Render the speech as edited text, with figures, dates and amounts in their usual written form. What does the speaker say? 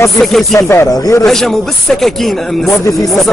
بالسكاكين، السفارة، غير هجموا بالسكاكين موظفي.